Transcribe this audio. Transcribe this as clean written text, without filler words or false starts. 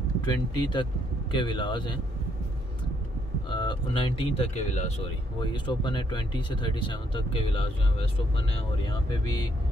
20 तक के विलाज हैं, 19 तक के विलाज सॉरी, वो ईस्ट ओपन है। 20 से 37 तक के विलाज जो हैं वेस्ट ओपन है। और यहाँ पे भी।